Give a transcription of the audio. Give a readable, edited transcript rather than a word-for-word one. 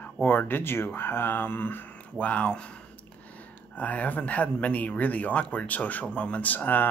Or did you? Wow. I haven't had many really awkward social moments.